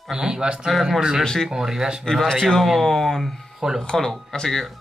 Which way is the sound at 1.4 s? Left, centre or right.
Centre.